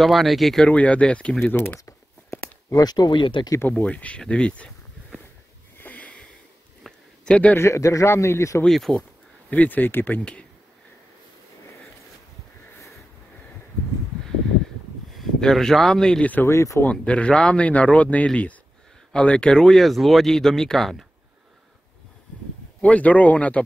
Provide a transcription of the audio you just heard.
Молдаван, який керує одеським лісгоспом, влаштовує такі побоїща. Дивіться. Це державний лісовий фонд. Дивіться, які пеньки. Державний лісовий фонд, державний народний ліс. Але керує злодій Домікан. Ось дорогу на